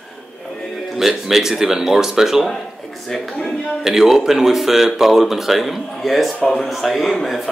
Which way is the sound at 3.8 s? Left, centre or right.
Centre.